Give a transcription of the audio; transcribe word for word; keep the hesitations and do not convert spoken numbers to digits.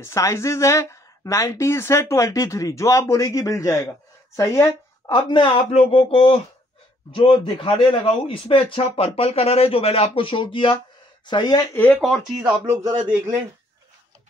Sizes है nineteen से twenty three, जो आप बोलेगी मिल जाएगा, सही है। अब मैं आप लोगों को जो दिखाने लगा हूं, इसमें अच्छा पर्पल कलर है जो मैंने आपको शो किया, सही है। एक और चीज आप लोग जरा देख लें।